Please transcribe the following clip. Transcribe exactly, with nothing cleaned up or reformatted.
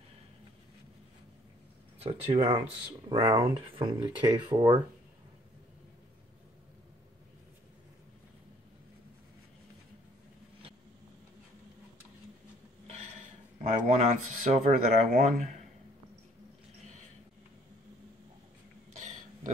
It's a two ounce round from the K four. My one ounce of silver that I won.